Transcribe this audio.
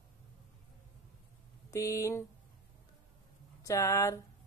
3, 4।